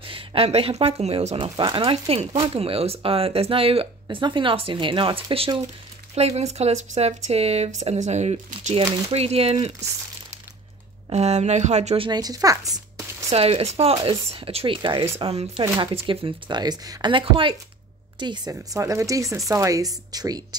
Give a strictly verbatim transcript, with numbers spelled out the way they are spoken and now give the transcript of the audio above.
Um, they had wagon wheels on offer, and I think wagon wheels are, there's no, there's nothing nasty in here, no artificial flavourings, colours, preservatives, and there's no G M ingredients, um, no hydrogenated fats. So as far as a treat goes, I'm fairly happy to give them to those. And they're quite decent. So like they're a decent size treat.